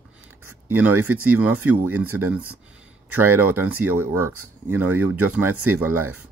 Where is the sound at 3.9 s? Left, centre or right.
Right.